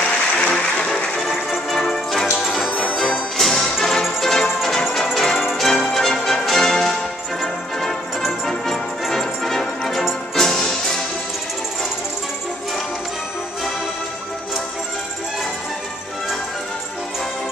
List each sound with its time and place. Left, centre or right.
0.4 s music: centre
2.4 s music: centre
2.7 s music: left
3.3 s music: centre
8.5 s music: centre